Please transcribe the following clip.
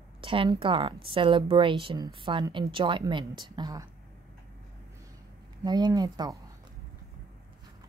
Tankard celebration fun enjoyment นะคะ แล้วยังไงต่อ?